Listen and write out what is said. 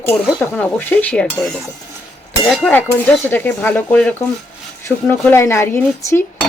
করব তখন অবশ্যই শেয়ার করে দেবো। তো দেখো এখন জাস্ট এটাকে ভালো করে এরকম শুকনো খোলায় নাড়িয়ে নিচ্ছি।